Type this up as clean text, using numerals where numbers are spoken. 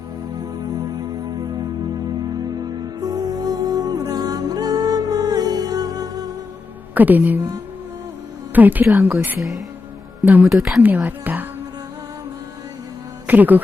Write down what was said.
그대는 불필요한 것을 너무도 탐내왔다. 그리고.